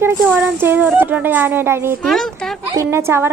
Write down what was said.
ഇടയ്ക്ക് ഓരോന്ന് ചെയ്ത് കൊടുത്തിട്ടുണ്ട് ഞാനും എന്റെ അനിയത്തി. പിന്നെ ചവറ.